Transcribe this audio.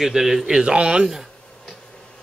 That it is on.